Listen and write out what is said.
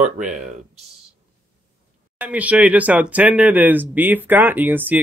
Short ribs. Let me show you just how tender this beef got. You can see